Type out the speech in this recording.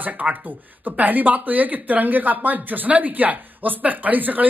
से काट दो। तो पहली बात तो यह कि तिरंगे का अपमान जिसने भी किया है उस पर कड़ी से कड़ी।